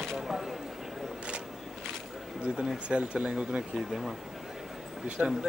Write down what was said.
जितने सेल चलेंगे उतने खींच दे। इस टाइम।